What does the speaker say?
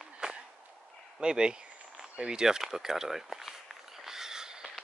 Maybe. Maybe you do have to book it, I don't know.